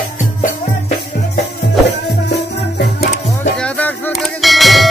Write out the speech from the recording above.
और ज्यादा अक्सर करके।